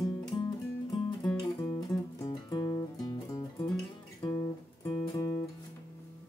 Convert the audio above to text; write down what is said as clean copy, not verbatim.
(no speech)